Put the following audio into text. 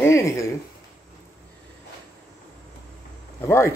Anywho, I've already